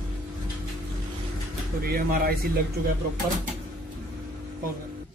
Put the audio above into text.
और ये हमारा आईसी लग चुका है प्रॉपर। और।